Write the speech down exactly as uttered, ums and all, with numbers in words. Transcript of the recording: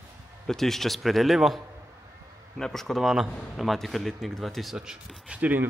Platišče spredaj levo, nepoškodovano, pnevmatika letnik dva tisoč štiriindvajset.